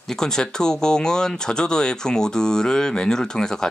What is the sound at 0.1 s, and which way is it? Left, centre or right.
Speech, centre.